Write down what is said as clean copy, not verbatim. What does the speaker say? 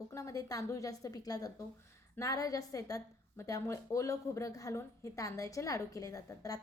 कोकणामध्ये तांदूळ जास्त पिकला जातो, नारळ जास्त येतात, मग त्यामुळे ओलं खोबरं घालून हे तांदळाचे लाडू केले जातात. तर.